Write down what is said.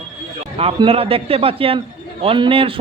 আপনারা দেখতে পাচ্ছেন অন্যের।